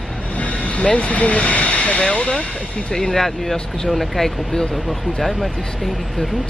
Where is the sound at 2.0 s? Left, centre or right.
Left.